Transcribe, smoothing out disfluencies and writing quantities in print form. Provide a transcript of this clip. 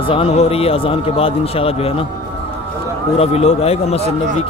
अज़ान हो रही है, अज़ान के बाद इंशाअल्लाह जो है ना पूरा व्लॉग आएगा मस्जिद नबवी।